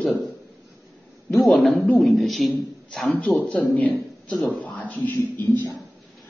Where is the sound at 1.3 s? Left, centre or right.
Centre.